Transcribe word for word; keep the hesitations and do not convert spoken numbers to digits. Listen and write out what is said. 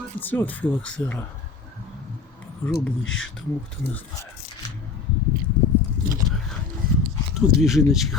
Це от філоксера. Покажу ближче, тому хто не знає. Отак. Тут дві жіночки.